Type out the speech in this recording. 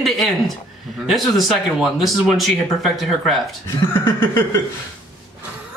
To end. This was the second one. This is when she had perfected her craft.